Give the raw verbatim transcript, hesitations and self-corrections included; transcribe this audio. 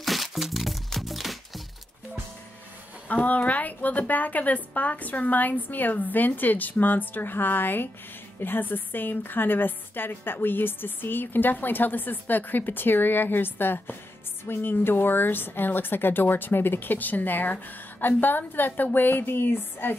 All right, well, the back of this box reminds me of vintage Monster High. It has the same kind of aesthetic that we used to see. You can definitely tell this is the Creepateria. Here's the swinging doors, and it looks like a door to maybe the kitchen there. I'm bummed that the way these uh,